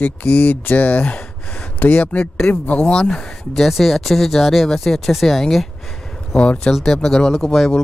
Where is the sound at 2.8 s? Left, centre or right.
Centre.